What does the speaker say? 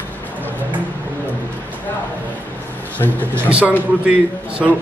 Kisan Kriti.